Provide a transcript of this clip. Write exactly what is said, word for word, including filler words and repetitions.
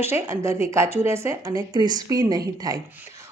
અંદરથી કાચું રહેશે અને ક્રિસ્પી નહીં થાય.